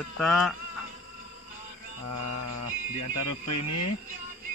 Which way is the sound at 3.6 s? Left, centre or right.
Left.